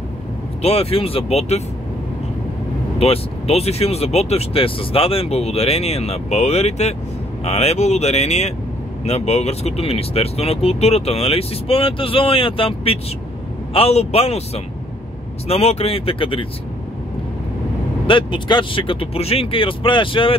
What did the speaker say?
Този филм за Ботев, т.е. този филм за Ботев ще е създаден благодарение на българите, а не благодарение на Българското министерство на културата. Нали си спомняте за оня там пич? Ало, Бано съм! С намокрените кадрици. Дед подскачаше като пружинка и разправяше, абе,